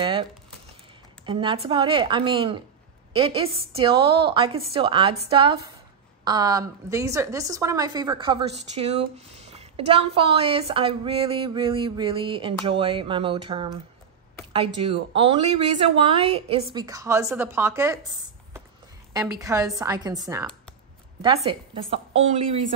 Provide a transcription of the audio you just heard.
And that's about it. I mean, it is still, I could still add stuff. This is one of my favorite covers too. The downfall is I really, really, really enjoy my Moterm. I do. Only reason why is because of the pockets and because I can snap. That's it. That's the only reason.